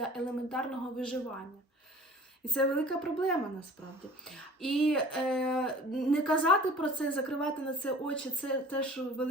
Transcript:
Елементарного виживання. І це велика проблема насправді. І не казати про це, закривати на це очі, це теж велика.